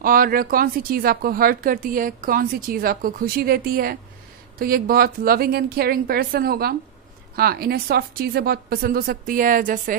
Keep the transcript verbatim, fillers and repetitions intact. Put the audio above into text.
और कौन सी चीज़ आपको हर्ट करती है, कौन सी चीज़ आपको खुशी देती है। तो ये एक बहुत loving and caring person होगा। हाँ, इन्हें सॉफ्ट चीज़ें बहुत पसंद हो सकती है, जैसे।